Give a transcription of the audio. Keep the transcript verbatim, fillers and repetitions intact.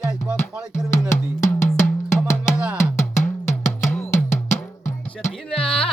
કોઈ ખોળી કરવી નથી. ખમણ મજા. સધીના.